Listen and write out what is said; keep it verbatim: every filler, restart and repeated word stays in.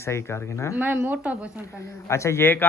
सही करके ना। मैं मोटा बचन पहले। अच्छा, ये।